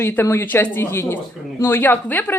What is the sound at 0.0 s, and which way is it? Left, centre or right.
A woman's voice, left.